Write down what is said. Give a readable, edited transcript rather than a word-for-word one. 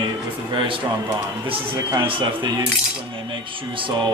With a very strong bond. This is the kind of stuff they use when they make shoe sole.